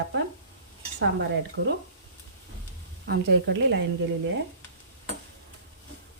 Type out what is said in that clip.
आपण सांबार ॲड करू. आमच्या इकडली लाईन गेलेली आहे.